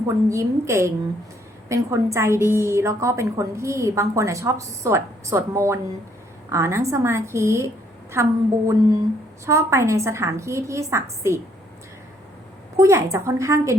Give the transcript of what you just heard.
คนยิ้มเก่ง เป็นคนใจดี แล้วก็เป็นคนที่บางคนชอบสวดมนต์ นั่งสมาธิทำบุญ ชอบไปในสถานที่ที่ศักดิ์สิทธิ์ ผู้ใหญ่จะค่อนข้างเอ็น